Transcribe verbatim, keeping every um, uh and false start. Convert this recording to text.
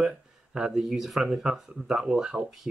it, uh, the user-friendly path, that will help you.